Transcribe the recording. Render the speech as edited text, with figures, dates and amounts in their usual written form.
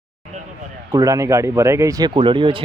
કુલડાની ગાડી ભરાઈ ગઈ છે, કુલડીઓ છે.